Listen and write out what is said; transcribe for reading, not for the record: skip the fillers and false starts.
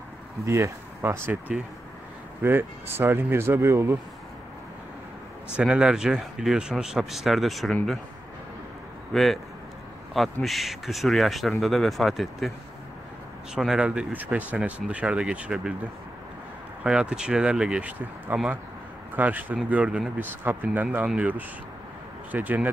Diye bahsettiği ve Salih Mirza Beyoğlu senelerce biliyorsunuz hapislerde süründü ve 60 küsur yaşlarında da vefat etti. Son herhalde 3-5 senesini dışarıda geçirebildi. Hayatı çilelerle geçti ama karşılığını gördüğünü biz kabrinden de anlıyoruz. İşte cennet.